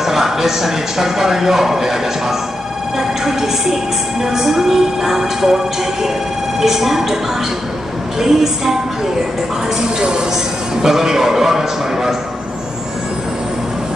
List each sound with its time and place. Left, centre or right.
0.0 s a man's voice: centre
6.6 s a man's voice: centre
8.2 s a man's voice: centre
9.8 s a man's voice: centre